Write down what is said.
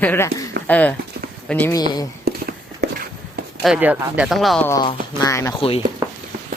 เออ วันนี้มี เออ เดี๋ยวต้องรอมายมาคุย